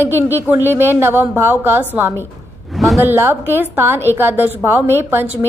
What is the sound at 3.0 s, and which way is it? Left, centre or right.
A woman's voice, right.